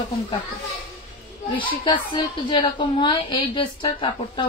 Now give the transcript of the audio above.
রকম কাপড়, ঋষিকা সিল্ক যেরকম হয় এই ড্রেসটার কাপড়টা।